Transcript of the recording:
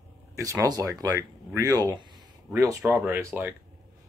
It smells like real, real strawberries. Like,